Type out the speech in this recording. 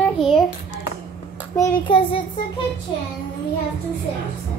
Here. Maybe because it's a kitchen and we have to fix it.